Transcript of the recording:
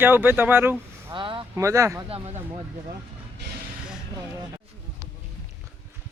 કેવું ભાઈ તમારું? હા. મજા? મજા મજા, મોજ છે.